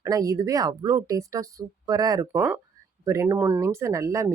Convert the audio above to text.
ஆனால் இதுவே அவ்வளோ டேஸ்ட்டாக சூப்பராக இருக்கும். இப்போ 2-3 நிமிஷம் நல்லா.